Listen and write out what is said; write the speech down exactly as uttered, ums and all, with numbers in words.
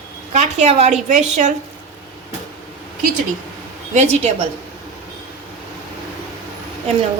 Kathiawadi special ખીચડી vegetable. એમને.